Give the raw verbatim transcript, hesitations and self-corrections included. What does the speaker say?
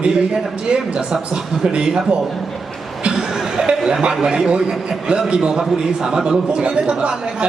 นี่เป็นแค่น้ำจิ้ม จะซับซ้อนกว่านี้ ครับผม และมาวันนี้โอ้ยเริ่มกี่โมงครับพรุ่งนี้สามารถมาร่วม พรุ่งนี้ได้ทั้งวันเลยครับ